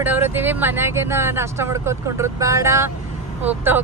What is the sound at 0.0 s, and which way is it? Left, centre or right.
Speech, centre.